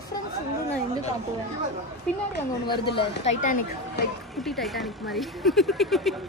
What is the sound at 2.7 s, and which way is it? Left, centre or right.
Speech, centre.